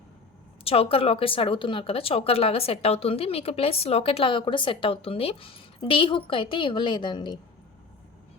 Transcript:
Choker lockets అడుగుతున్నారు కదా, choker లాగా సెట్ అవుతుంది మీకు, ప్లస్ లాకెట్ లాగా కూడా సెట్ అవుతుంది. డీ హుక్ అయితే ఇవ్వలేదండి.